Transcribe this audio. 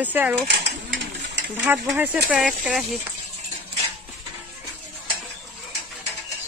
হৈছে আৰু ভাত বহাইছে প্ৰায় এক কেৰাহী।